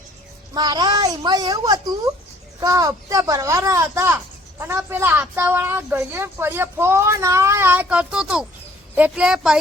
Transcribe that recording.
મારા એમાં એવું હતું કે હપ્તા ભરવાના હતા અને પેલા હપ્તાવાળા ઘડીએ પડીએ ફોન આય આય કરતો હતો એટલે.